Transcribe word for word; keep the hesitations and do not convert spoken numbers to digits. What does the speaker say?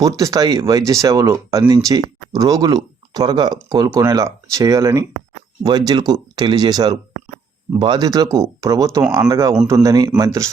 పూర్తిస్థాయి వైద్య సేవలు అందించి రోగులు త్వరగా కోలుకునేలా చేయాలని వైద్యులకు తెలియజేశారు. బాధితులకు ప్రభుత్వం అండగా ఉంటుందని మంత్రి.